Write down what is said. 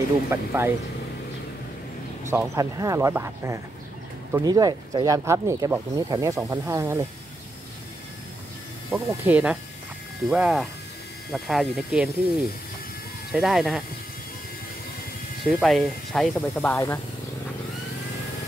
ดูมปั่นไฟ 2,500 บาทนะฮะ ตรงนี้ด้วยจักรยานพับนี่แกบอกตรงนี้แถวนี้ 2,500 ทั้งนั้นเลย ก็โอเคนะ ถือว่า ราคาอยู่ในเกณฑ์ที่ ใช้ได้นะฮะ ซื้อไปใช้สบายๆนะ